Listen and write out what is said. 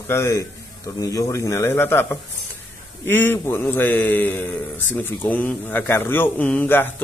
De tornillos originales de la tapa y bueno, acarrió un gasto.